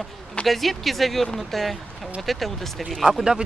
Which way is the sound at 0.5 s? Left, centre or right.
Centre.